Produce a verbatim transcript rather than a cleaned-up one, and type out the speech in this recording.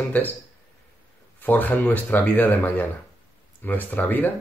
Forjan nuestra vida de mañana. Nuestra vida.